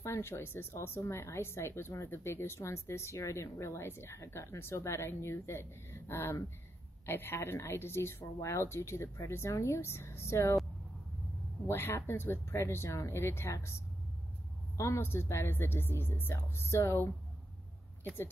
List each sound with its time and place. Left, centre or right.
0.0 s speech: left
11.6 s speech: left
14.8 s speech: left
18.0 s speech: left